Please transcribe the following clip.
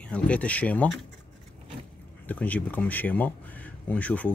لقيت ال schéma، دوك نجيب لكم ال schéma ونشوفوا.